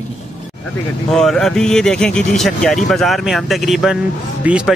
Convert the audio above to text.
और अभी ये देखें कि जी शनकियारी बाज़ार में हम तकरीबन 20।